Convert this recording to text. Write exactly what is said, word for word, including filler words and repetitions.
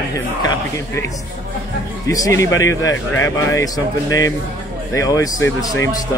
Him copy and paste. Do you see anybody with that rabbi something name? They always say the same stuff.